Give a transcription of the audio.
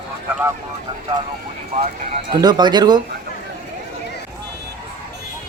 గుండు పక్క జరుగు.